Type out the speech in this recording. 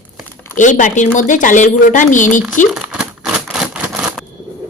এই বাটির মধ্যে চালের গুঁড়োটা নিয়ে নিচ্ছি।